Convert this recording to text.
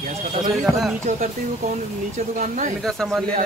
तो नीचे उतरते ही वो कौन नीचे दुकान ना इनका सामान लेने।